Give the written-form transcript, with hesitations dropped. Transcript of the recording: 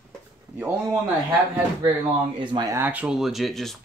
The only one that I haven't had for very long is my actual legit just